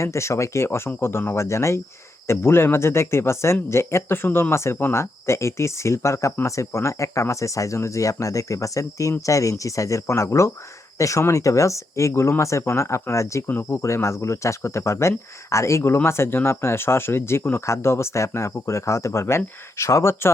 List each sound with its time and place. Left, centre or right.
0.0 s speech: left